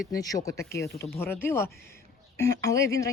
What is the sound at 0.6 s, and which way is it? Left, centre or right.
Speech, left.